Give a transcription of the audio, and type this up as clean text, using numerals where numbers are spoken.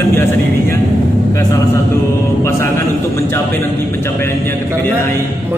Biasa dirinya ke salah satu pasangan untuk mencapai nanti pencapaiannya ketika dia naik.